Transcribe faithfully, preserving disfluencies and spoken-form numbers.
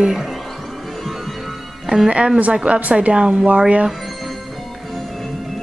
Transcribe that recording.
And the M is like upside down, Wario.